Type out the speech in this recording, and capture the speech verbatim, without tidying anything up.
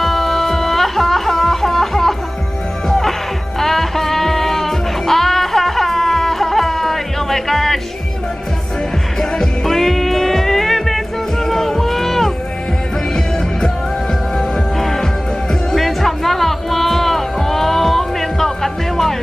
อ่า อ่า Oh my gosh อุ้ย เมนชำน่ารักมาก เมนชำน่ารักมากโอ้เมนต่อกันไม่ไหว。